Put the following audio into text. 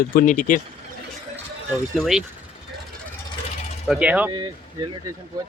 જોધપુરની ticket. તો વિષ્ણુભાઈ, તો કે હો. રેલવે સ્ટેશન પહોંચી.